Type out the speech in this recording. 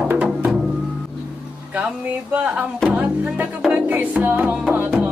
Kami baampat handak bakisah.